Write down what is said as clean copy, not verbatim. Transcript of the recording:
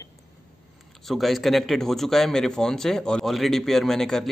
So guys, connected हो चुका है मेरे फ़ोन से, ऑलरेडी पेयर मैंने कर लिया।